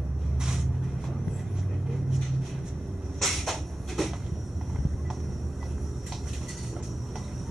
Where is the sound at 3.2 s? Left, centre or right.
Centre.